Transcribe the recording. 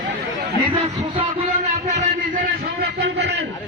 নিজের শোষাগুলো আপনারা নিজেরা সংরক্ষণ করেন।